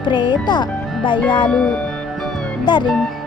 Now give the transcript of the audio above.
ప్రేత భయాలు.